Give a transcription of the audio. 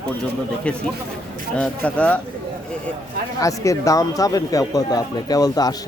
পর্যন্ত দেখেছি। কাকা, আজকের দাম চাবেন কত আপনি? কেবল তো।